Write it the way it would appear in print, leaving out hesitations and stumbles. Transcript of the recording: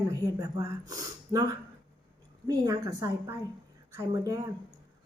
น่ะเฮ็ดแบบว่า เนาะ มีหยังก็ใส่ไป ไข่มดแดง